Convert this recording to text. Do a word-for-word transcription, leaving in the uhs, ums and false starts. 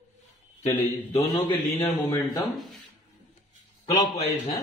चलिए, दोनों के linear momentum clockwise हैं।